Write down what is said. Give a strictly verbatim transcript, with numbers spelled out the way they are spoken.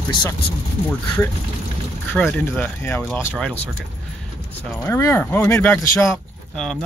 We sucked some more crit, crud into the, yeah, we lost our idle circuit. So there we are. Well, we made it back to the shop. Um,